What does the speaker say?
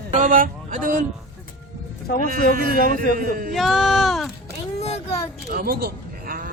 봐봐, 아들. 잡았어, 여기도 잡았어, 여기도. 야. 앵무고기. 아, 먹어.